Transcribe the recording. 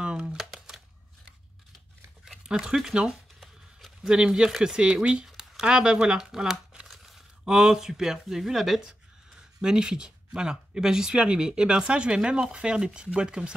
Un truc, non? Vous allez me dire que c'est... Oui. Ah, ben voilà, voilà. Oh, super. Vous avez vu la bête? Magnifique. Voilà. Et ben, j'y suis arrivée. Et ben ça, je vais même en refaire des petites boîtes comme ça.